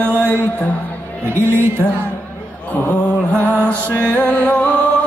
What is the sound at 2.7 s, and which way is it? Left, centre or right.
Mantra, left.